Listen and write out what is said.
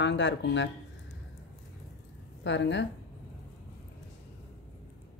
ஸ்ட்ராங்காக இருக்குங்க. பாருங்கள்.